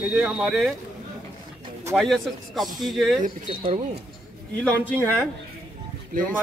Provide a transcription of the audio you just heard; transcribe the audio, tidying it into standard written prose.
कि ये हमारे YSS cup की ये ई लॉन्चिंग है। जो हमारे।